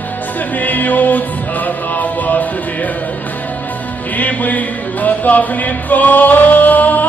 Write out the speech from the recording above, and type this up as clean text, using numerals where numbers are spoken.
Смеются нам в ответ, и было так легко.